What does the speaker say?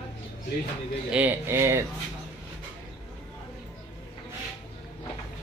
એ.